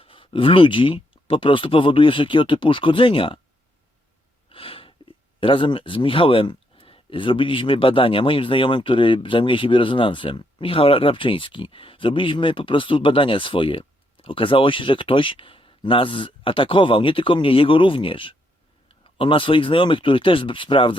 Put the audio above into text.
W ludzi po prostu powoduje wszelkiego typu uszkodzenia. Razem z Michałem zrobiliśmy badania, moim znajomym, który zajmuje się biorezonansem, Michał Rabczyński. Zrobiliśmy po prostu badania swoje. Okazało się, że ktoś nas atakował, nie tylko mnie, jego również. On ma swoich znajomych, których też sprawdza.